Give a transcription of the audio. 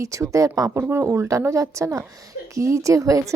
কিছুতে আর পাঁপড়গুলো উল্টানো যাচ্ছে না, কী যে হয়েছে।